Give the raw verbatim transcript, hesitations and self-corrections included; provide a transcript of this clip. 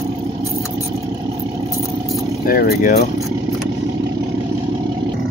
There we go.